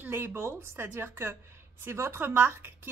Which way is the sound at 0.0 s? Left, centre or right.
Right.